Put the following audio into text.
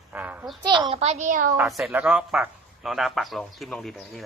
หนูเจ๋งไปเดียว ตัดเสร็จแล้วก็ปักน้องดาปักลงทิ่มลงดินเลยนี่เลย